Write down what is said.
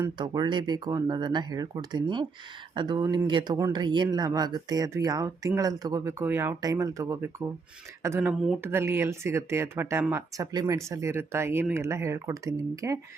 ತಗೊಳ್ಳೇಬೇಕು ಅನ್ನೋದನ್ನು ಹೇಳ್ಕೊಡ್ತೀನಿ. ಅದು ನಿಮಗೆ ತೊಗೊಂಡ್ರೆ ಏನು ಲಾಭ ಆಗುತ್ತೆ, ಅದು ಯಾವ ತಿಂಗಳಲ್ಲಿ ತೊಗೋಬೇಕು, ಯಾವ ಟೈಮಲ್ಲಿ ತೊಗೋಬೇಕು, ಅದು ನಮ್ಮ ಊಟದಲ್ಲಿ ಎಲ್ಲಿ ಸಿಗುತ್ತೆ ಅಥವಾ ಸಪ್ಲಿಮೆಂಟ್ಸಲ್ಲಿ ಇರುತ್ತಾ ಏನು ಎಲ್ಲ ಹೇಳ್ಕೊಡ್ತೀನಿ ನಿಮಗೆ.